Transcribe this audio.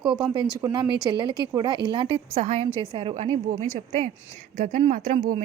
కోపం పెంచుకున్న మీ చెల్లెలకి కూడా ఇలాంటి సహాయం చేశారు అని భూమి చెప్తే గగన్ మాత్రం భూమి.